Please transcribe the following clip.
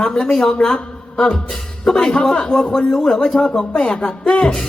ำแล้วไม่ยอมรับ อ่ะก็ไม่ได้ทำอ่ะ กลัวคนรู้เหรอว่าชอบของแปลกอ่ะ แน่